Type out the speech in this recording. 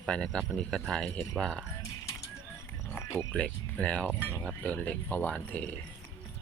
ไปนะครับอันนี้ก็ถ่ายให้เห็นว่า ปลูกเหล็กแล้วนะครับเดินเหล็กเมื่อวานเท